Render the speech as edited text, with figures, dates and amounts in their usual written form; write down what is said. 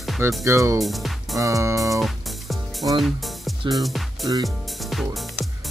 Let's go. 1, 2, 3, 4.